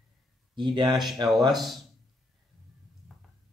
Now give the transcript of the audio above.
E-LS.